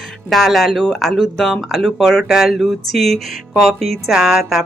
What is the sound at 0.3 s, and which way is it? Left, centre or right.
Speech, centre.